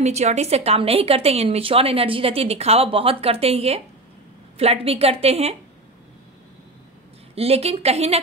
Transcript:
maturity से काम नहीं करते हैं, इमेच्योर एनर्जी रहती है, दिखावा बहुत करते हैं, ये फ्लर्ट भी करते हैं, लेकिन कहीं ना